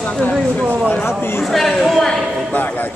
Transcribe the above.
About like.